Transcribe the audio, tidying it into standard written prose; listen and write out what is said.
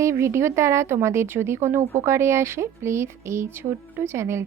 এই ভিডিওর দ্বারা তোমাদের যদি কোনো উপকারে আসে, প্লিজ এই ছোট্ট চ্যানেল।